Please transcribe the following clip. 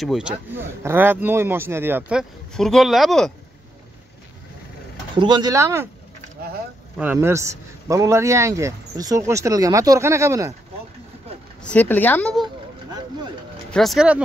Bo'yicha. Родной mashina deyapti. Furgonlar bu. Furgon deylarmi? Mana Mers. Balonlari yangi. Resor qo'shtirilgan. Motor qanaqa buni? Sepilganmi bu? Kraska.